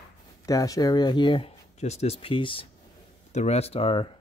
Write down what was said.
Dash area here, just this piece. The rest are